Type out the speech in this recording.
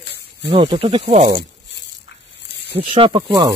Ну, то тут их валом. Тут шапок валом.